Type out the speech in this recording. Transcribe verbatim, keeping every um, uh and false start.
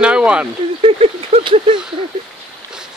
No one.